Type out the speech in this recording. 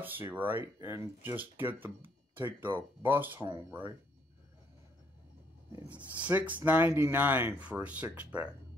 Pepsi, right? And just take the bus home, right? It's $6.99 for a six pack.